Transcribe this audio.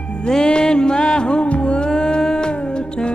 Then my whole world.